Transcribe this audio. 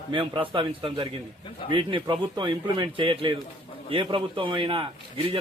మేము ప్రస్తావించడం జరిగింది. వీటిని ప్రభుత్వం ఇంప్లిమెంట్ చేయట్లేదు. ఏ ప్రభుత్వం అయినా గిరిజన.